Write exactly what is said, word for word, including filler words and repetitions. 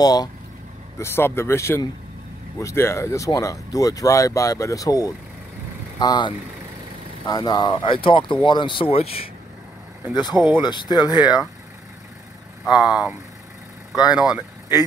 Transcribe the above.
The subdivision was there. I just want to do a drive-by by this hole. And, and uh, I talked to Water and Sewage, and this hole is still here, um, going on eight.